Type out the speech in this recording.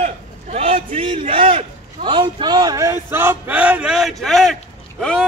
Katiller halka hesap verecek.